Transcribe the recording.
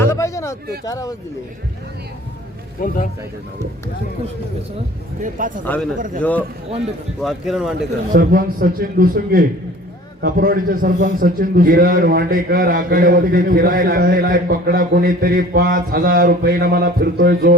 आला पाहिजे ना, तो चार आवाज दिले. कोणता? किरण वांडेकर. सरपंच सचिन दुसुंगे, कापूरवाडीचे सरपंच सचिन दुसुंगे. किरण वांडेकर आखाड्यावरती फिरायला लागलेला आहे. पकडा कोणीतरी. 5000 रुपये मला फिरतोय जो.